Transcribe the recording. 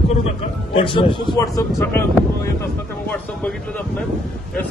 करू नका. व्हॉट्सअप, खूप व्हॉट्सअप सकाळ येत असतात, त्यामुळे व्हॉट्सअप बघितलं जात नाही. या.